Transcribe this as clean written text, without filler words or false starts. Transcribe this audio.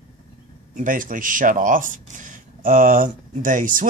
basically shut off. They switch.